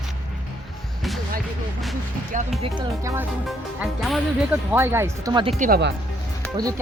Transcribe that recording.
দেখো ভাই দেখো, ওখানে তুমি দেখতে পারবে ক্যামেরা, ক্যামেরা যদি রেকর্ড হয় গাইস, তো তোমরা দেখতে পাবা। ওই যে।